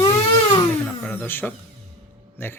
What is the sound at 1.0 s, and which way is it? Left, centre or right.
Speech, left.